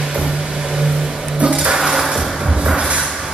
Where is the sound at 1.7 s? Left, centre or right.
Centre.